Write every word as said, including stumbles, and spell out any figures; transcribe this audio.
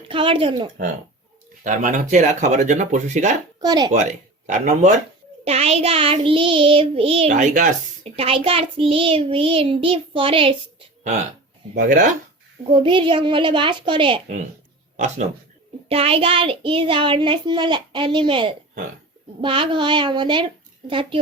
খাওয়ার জন্য। হ্যাঁ, তার মানে হচ্ছে এরা খাবারের জন্য পশু শিকার করে। করে। চার নম্বর। Tiger live in Tigers. Tigers live in deep forest. হ্যাঁ, বাঘেরা গভীর জঙ্গলে বাস করে। হুম, পাঁচ নম্বর। Tiger is our national animal. হ্যাঁ। বাঘ হয় আমাদের জাতীয়।